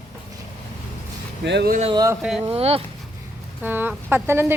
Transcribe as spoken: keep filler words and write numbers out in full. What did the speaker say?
मैं बोला वो है। ഓ, ആ, പത്തനംതിട്ട.